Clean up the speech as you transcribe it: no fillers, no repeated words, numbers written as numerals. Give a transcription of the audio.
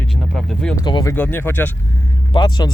Siedzi naprawdę wyjątkowo wygodnie, chociaż patrząc